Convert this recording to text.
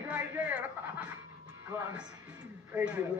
Right there. Gloves. Thank you.